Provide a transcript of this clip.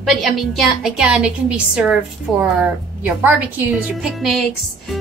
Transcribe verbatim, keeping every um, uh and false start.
But I mean, again, it can be served for your barbecues, your picnics.